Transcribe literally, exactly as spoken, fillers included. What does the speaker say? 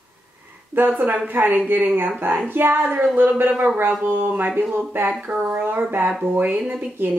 That's what I'm kind of getting at that. Yeah, they're a little bit of a rebel, might be a little bad girl or bad boy in the beginning.